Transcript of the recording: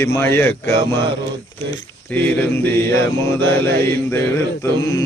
மயக்கமறுத்து திருந்திய முதலைந்தெழுத்தும்.